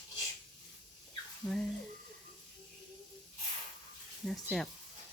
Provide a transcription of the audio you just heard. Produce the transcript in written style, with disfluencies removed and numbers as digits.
แม่ แนวแซ่บ